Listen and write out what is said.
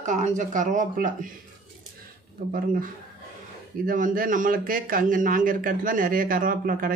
காஞ்ச கருவேப்பிலை இங்கே பாருங்கள். இதை வந்து நம்மளுக்கு அங்கே நாங்கள் இருக்கிற இடத்துல நிறைய கருவேப்பிலை.